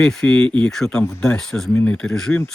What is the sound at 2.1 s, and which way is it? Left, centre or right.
Speech, centre.